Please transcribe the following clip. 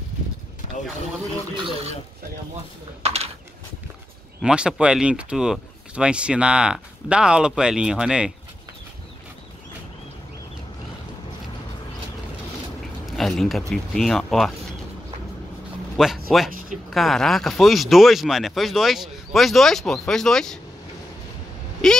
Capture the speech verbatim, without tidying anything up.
Mostra pro Elinho que tu, que tu vai ensinar. Dá aula pro Elinho, Ronei. Elinho com a pipinha, ó. Ué, ué. Caraca, foi os dois, mané. Foi os dois. Foi os dois, pô. Foi os dois. Ih!